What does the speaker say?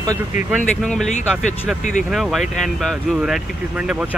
पर जो ट्रीटमेंट देखने को मिलेगी काफ़ी अच्छी लगती है देखने में, व्हाइट एंड जो रेड की ट्रीटमेंट है बहुत।